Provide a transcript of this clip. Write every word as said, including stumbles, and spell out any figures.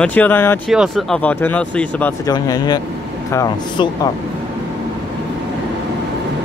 七二三幺七二四二宝全的四一四八四九线线，开往苏二。